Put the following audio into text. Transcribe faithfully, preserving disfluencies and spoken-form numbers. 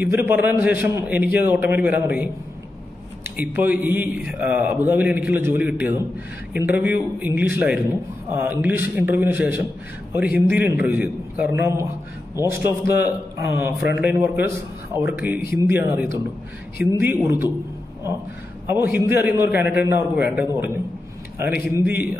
ഇവർ പറഞ്ഞതിന് ശേഷം എനിക്കത് ഓട്ടോമാറ്റിക് വരാൻ തുടങ്ങി. ഇപ്പോൾ ഈ ആ, അബുദാബിയിൽ എനിക്കുള്ള ജോലി കിട്ടിയതും ഇന്റർവ്യൂ ഇംഗ്ലീഷിലായിരുന്നു. ആ, ഇംഗ്ലീഷ് ഇന്റർവ്യൂവിന് ശേഷം അവർ ഹിന്ദിയിൽ ഇന്റർവ്യൂ ചെയ്തു. കാരണം most of the front line workers അവർക്ക് ഹിന്ദിയാണ് അറിയത്തുള്ളൂ, ഹിന്ദി, ഉറുദു. ആ, അപ്പോൾ ഹിന്ദി അറിയുന്ന ഒരു കാൻഡിഡേറ്റിനെ അവർക്ക് വേണ്ടതെന്ന് പറഞ്ഞു. അങ്ങനെ ഹിന്ദി.